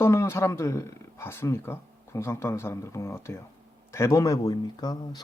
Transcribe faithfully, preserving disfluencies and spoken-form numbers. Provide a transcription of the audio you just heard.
떠는 사람들 봤습니까? 궁상 떠는 사람들 보면 어때요? 대범해 보입니까?